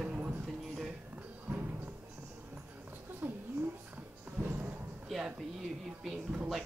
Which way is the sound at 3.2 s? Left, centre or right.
Right.